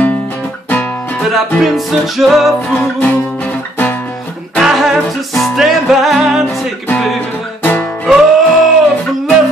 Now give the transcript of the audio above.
That I've been such a fool, and I have to stand by and take it, baby. Oh, for love.